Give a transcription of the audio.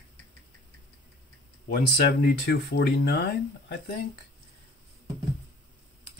172.49, I think.